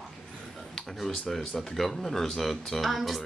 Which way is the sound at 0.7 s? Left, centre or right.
Centre.